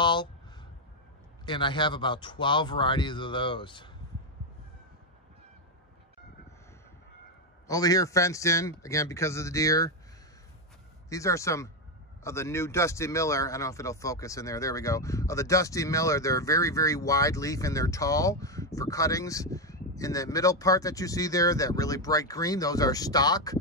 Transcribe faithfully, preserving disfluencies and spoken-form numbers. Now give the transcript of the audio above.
And I have about twelve varieties of those. Over here, fenced in, again, because of the deer. These are some of the new Dusty Miller. I don't know if it'll focus in there. There we go. Of the Dusty Miller, they're very, very wide leaf and they're tall for cuttings. In the middle part that you see there, that really bright green, those are stock.